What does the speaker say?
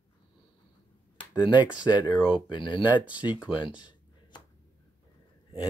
The next set are open in that sequence. And